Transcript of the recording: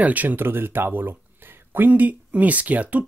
Al centro del tavolo. Quindi mischia tutti.